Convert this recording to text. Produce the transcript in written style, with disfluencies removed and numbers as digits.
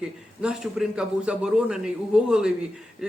Наш Чупринка був заборонений у Гоголеві.